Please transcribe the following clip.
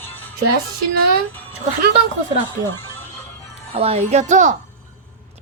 제시는 제가 한 방 컷을 할게요. 봐봐요, 이겼죠?